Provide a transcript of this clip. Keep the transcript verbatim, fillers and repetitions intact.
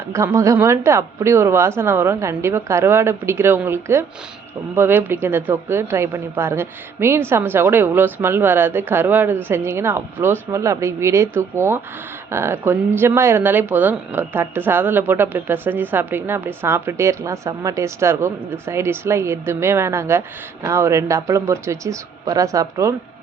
கம கமன்ட்டு அப்படி ஒரு வாசனை வரும். கண்டிப்பாக கருவாடு பிடிக்கிறவங்களுக்கு ரொம்பவே பிடிக்கும் இந்த தொக்கு. ட்ரை பண்ணி பாருங்கள். மீன் சமைச்சா கூட இவ்வளோ ஸ்மெல் வராது. கருவாடு செஞ்சிங்கன்னா அவ்வளோ ஸ்மெல், அப்படியே வீடே தூக்குவோம். கொஞ்சமாக இருந்தாலே போதும். ஒரு தட்டு சாதத்தில் போட்டு அப்படியே பிசைஞ்சு சாப்பிட்டிங்கன்னா அப்படியே சாப்பிட்டுட்டே இருக்கலாம். செம்ம டேஸ்ட்டாக இருக்கும். இதுக்கு சைட் டிஷ்லாம் எதுவுமே வேணாங்க. நான் ஒரு ரெண்டு அப்பளம் பொரிச்சு வச்சு சூப்பராக சாப்பிட்டோம்.